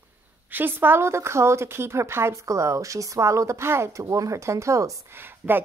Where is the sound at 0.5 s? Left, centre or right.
Right.